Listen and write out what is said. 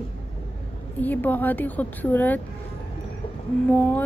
ये बहुत ही खूबसूरत मोर।